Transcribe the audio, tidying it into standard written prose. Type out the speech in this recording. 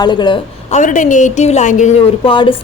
ആളുകൾ അവരുടെ നേറ്റീവ് ലാംഗ്വേജിനെ ഒരുപാട്.